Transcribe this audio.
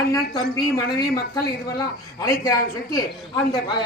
அண்ணன் தம்பி மனைவி மக்கள் இதுவெல்லாம் அழைக்கிறாங்கன்னு சொல்லிட்டு அந்த.